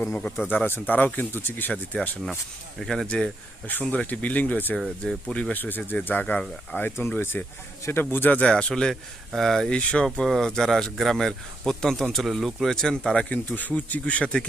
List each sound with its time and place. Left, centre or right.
0.5 s speech: left
1.9 s speech: left
2.7 s speech: centre
3.7 s speech: left
5.0 s speech: centre
5.5 s speech: left
6.7 s speech: left
8.2 s speech: left
8.4 s speech: centre
9.6 s speech: centre
12.7 s speech: centre
13.3 s speech: left